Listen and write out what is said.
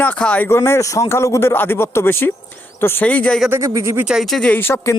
এখানে সংখ্যালঘুদের আধিপত্য বেশি। তো সেই জায়গা থেকে বিজেপি চাইছে যে এইসব কেন্দ্র।